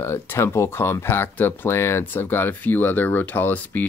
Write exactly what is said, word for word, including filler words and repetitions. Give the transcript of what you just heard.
Uh, Temple compacta plants. I've got a few other Rotala species.